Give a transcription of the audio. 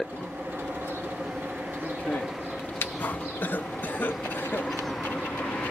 Okay.